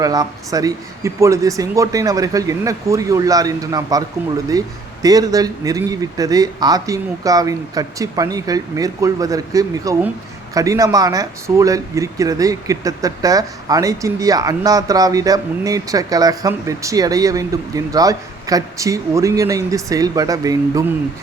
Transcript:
சரி, இப்பொழுது செங்கோட்டையன் அவர்கள் என்ன கூறியுள்ளார் என்று நாம் பார்க்கும் பொழுது, தேர்தல் நெருங்கிவிட்டது. அதிமுகவின் கட்சி பணிகள் மேற்கொள்வதற்கு மிகவும் கடினமான சூழல் இருக்கிறது. கிட்டத்தட்ட அனைத்திந்திய அண்ணா திராவிட முன்னேற்ற கழகம் வெற்றியடைய வேண்டும் என்றால் கட்சி ஒருங்கிணைந்து செயல்பட வேண்டும்.